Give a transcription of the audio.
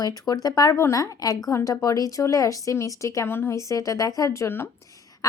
Wait করতে পারবো না, 1 ঘন্টা পরেই চলে আসছি মিষ্টি কেমন হয়েছে এটা দেখার জন্য।